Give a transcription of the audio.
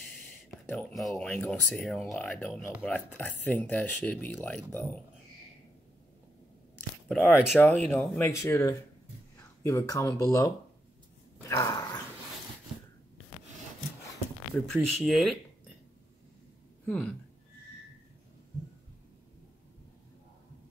I don't know. I ain't gonna sit here and lie. I don't know, but I think that should be light bone. But all right, y'all, you know, make sure to leave a comment below. We appreciate it.